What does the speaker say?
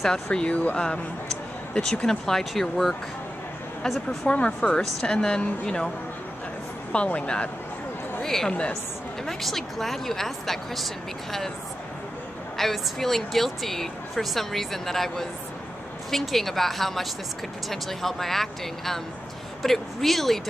Out for you that you can apply to your work as a performer first, and then, you know, following that Great. From this. I'm actually glad you asked that question because I was feeling guilty for some reason that I was thinking about how much this could potentially help my acting. But it really